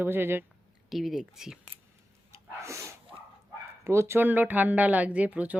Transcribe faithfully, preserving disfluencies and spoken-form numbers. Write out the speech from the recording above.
বসে টিভি দেখছি। প্রচণ্ড ঠান্ডা লাগছে, প্রচণ্ড।